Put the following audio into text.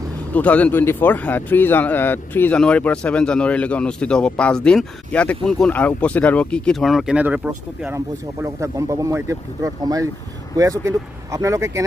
2024, 3 জানুৱাৰীৰ পৰা 7 জানুৱাৰীলৈকে অনুষ্ঠিত হ'ব, 5 দিন। ইয়াতে কোন কোন উপস্থিত হ'ব, কি কি ধৰণৰ কেনেদৰে প্ৰস্তুতি আৰম্ভ হৈছে, সকলো কথা গম পাব। মই এতিয়া ভিতৰত সোমাই গৈ আছোঁ, কিন্তু আপোনালোকে কেনে।